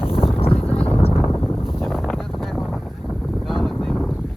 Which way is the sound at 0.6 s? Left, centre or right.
Centre.